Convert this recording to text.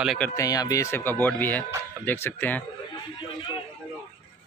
वाले करते हैं। यहाँ BSF का बोर्ड भी है, आप देख सकते हैं।